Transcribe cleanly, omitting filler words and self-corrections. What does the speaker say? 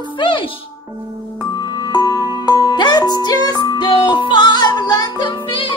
Fish. That's just the five lantern fish.